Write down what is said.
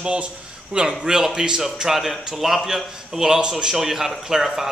We're going to grill a piece of Trident tilapia, and we'll also show you how to clarify